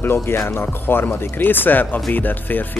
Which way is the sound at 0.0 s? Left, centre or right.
Left.